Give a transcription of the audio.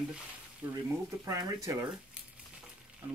We remove the primary tiller, and